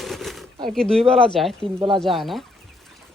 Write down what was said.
আর কি দুই বেলা যায়, তিন বেলা যায় না।